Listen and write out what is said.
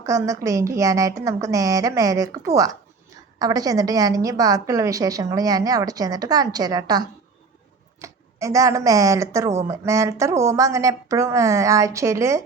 ഒക്കെ ഒന്ന് ക്ലീൻ ചെയ്യാനായിട്ട് നമുക്ക് നേരെ മേലേക്ക് പോവാം. അവിടെ ചെന്നിട്ട് ഞാനിനി ബാക്കിയുള്ള വിശേഷങ്ങൾ ഞാൻ അവിടെ ചെന്നിട്ട് കാണിച്ചു തരാം കേട്ടോ. ഇതാണ് മേലത്തെ റൂം. മേലത്തെ റൂം അങ്ങനെ എപ്പോഴും ആഴ്ചയിൽ.